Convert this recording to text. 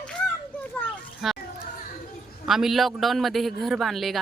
हा, आम्ही लॉकडाऊनमध्ये हे घर बांधले.